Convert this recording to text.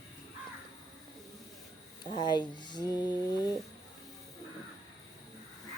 അയ്യേ.